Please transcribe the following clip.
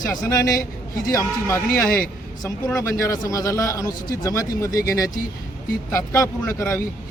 शासनाने ही जी आमची मागणी आहे संपूर्ण बंजारा समाजाला अनुसूचित जमातीमध्ये घेण्याची, ती तात्काळ पूर्ण करावी.